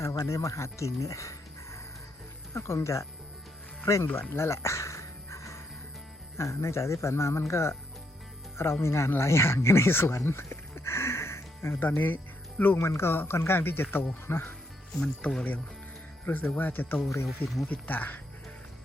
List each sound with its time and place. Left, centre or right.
0.0 s speech: left
2.5 s speech: left
4.4 s music: left
6.3 s speech: left
10.1 s music: left
11.8 s speech: left
12.7 s speech: left
13.1 s speech: left
15.2 s speech: left
16.2 s speech: left
17.2 s speech: centre
17.7 s speech: left